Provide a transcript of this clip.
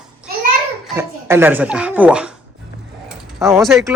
എല്ലാരും സെറ്റാ, പോവാ. ആ ഓൻ സൈക്കിൾ.